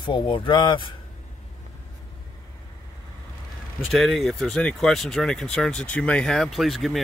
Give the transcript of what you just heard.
Four-wheel drive. Mr. Eddie, if there's any questions or any concerns that you may have, please give me